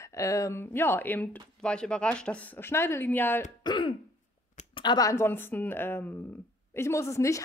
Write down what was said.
Ja, eben war ich überrascht, das Schneidelineal. Aber ansonsten, ich muss es nicht